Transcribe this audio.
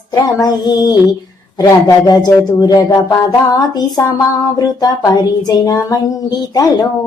వస్త్రమయీ రథగజతురగ పదాతి సమావృత పరిజన మండితలో.